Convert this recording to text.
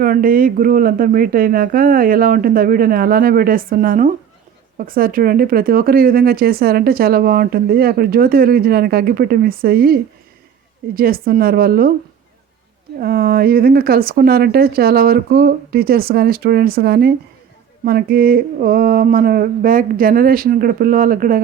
చూడండి, గురువులంతా మీట్ అయినాక ఎలా ఉంటుందో ఆ వీడియోని అలానే పెట్టేస్తున్నాను. ఒకసారి చూడండి, ప్రతి ఒక్కరు ఈ విధంగా చేశారంటే చాలా బాగుంటుంది. అక్కడ జ్యోతి వెలిగించడానికి అగ్గిపెట్టి మిస్ అయ్యి ఇది చేస్తున్నారు వాళ్ళు. ఈ విధంగా కలుసుకున్నారంటే చాలా వరకు టీచర్స్ కానీ స్టూడెంట్స్ కానీ మనకి మన బ్యాక్ జనరేషన్ కూడా పిల్లవాళ్ళకి కూడా.